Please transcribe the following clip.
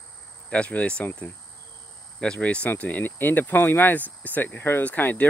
That's really something. That's really something. And in the poem, you might have heard it was kind of different.